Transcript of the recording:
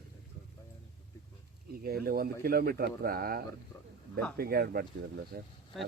ಈಗ ಇಲ್ಲಿ 1 ಕಿಲೋಮೀಟರ್ ಹತ್ರ ಡಂಪಿಂಗ್ ಯಾರ್ಡ್ ಮಾಡ್ತಿದ್ರಲ್ಲ ಸರ್.